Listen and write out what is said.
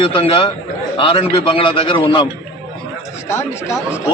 యుతంగా R&B బంగ్లా దగ్గర ఉన్నాం.